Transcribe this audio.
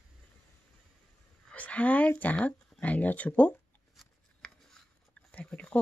살짝 말려주고, 자, 그리고.